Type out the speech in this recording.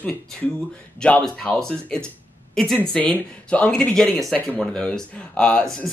With two Jabba's palaces, it's insane. So I'm going to be getting a second one of those.